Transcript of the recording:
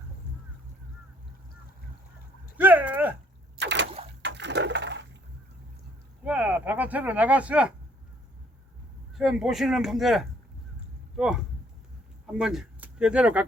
예. 자, 바깥으로 나갔어. 처음 보시는 분들 또 한번 제대로.